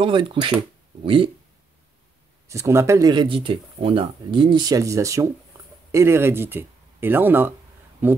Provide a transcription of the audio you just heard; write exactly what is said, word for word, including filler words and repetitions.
Va être couché. Oui. C'est ce qu'on appelle l'hérédité. On a l'initialisation et l'hérédité. Et là, on a